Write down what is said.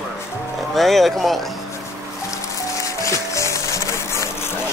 Man, yeah, come on.